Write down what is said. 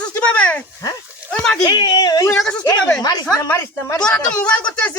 কিভাবে? হ্যাঁ? ওই মাগি, তুই এরকম কিভাবে? মারিস না, মারিস না, মারিস না। তোরা তো মোবাইল করতে।